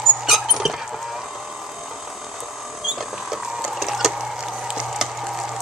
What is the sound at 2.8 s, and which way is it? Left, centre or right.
Mechanisms, centre.